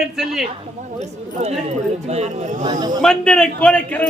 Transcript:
செல்லி மந்திர கோலை.